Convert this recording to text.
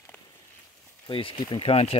Please keep in contact.